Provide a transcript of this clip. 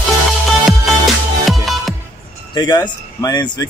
Hey guys, my name is Victor.